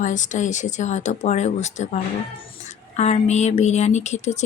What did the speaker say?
ভয়েসটা এসেছে, হয়তো পরে বুঝতে পারবো। আর মেয়ে বিরিয়ানি খেতে।